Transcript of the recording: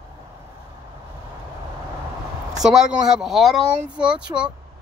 Somebody gonna have a hard on for a truck.